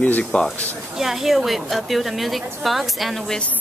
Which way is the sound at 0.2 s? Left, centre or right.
Centre.